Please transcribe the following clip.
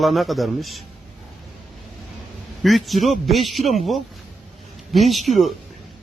Ne kadarmış? 3 euro 5 kilo mu bu? 5 kilo.